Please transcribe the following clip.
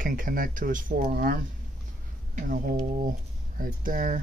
Can connect to his forearm, and a hole right there.